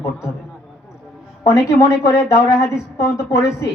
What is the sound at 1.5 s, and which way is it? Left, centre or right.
A woman's voice, left.